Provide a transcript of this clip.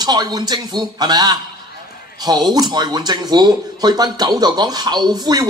財換政府，係咪啊？好財換政府，佢班狗就講後悔。